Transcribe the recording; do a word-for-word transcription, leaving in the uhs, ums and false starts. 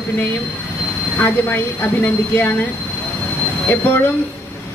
ഗ്രൂപ്പിനെയും ആദ്യമായി അഭിനന്ദിക്കുകയാണ്. എപ്പോഴും.